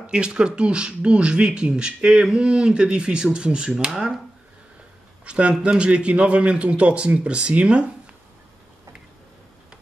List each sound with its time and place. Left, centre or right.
0.0 s speech: centre
5.2 s speech: right